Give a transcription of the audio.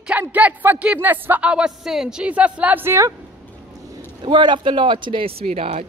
Can get forgiveness for our sin. Jesus loves you. The word of the Lord today, sweetheart.